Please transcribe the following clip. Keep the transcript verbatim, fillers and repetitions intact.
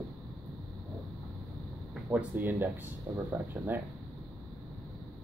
What's the index of refraction there?